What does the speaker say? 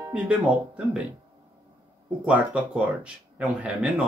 Mi bemol também. O quarto acorde é um Ré menor.